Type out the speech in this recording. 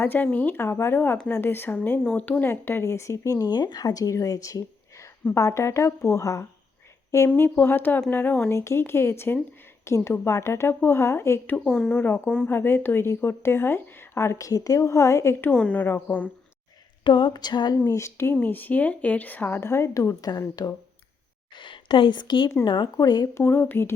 আজ আমি আবারও আপনাদের সামনে নতুন একটা রেসিপি নিয়ে হাজির হয়েছি, বাটাটা পোহা। এমনি পোহা তো আপনারা অনেকেই খেয়েছেন, কিন্তু বাটাটা পোহা একটু অন্য রকমভাবে তৈরি করতে হয় আর খেতেও হয় একটু অন্য রকম। টক ঝাল মিষ্টি মিশিয়ে এর স্বাদ হয় দুর্দান্ত। তাই স্কিপ না করে পুরো ভিডিও।